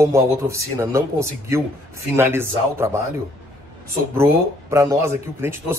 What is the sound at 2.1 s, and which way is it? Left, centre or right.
Speech, centre.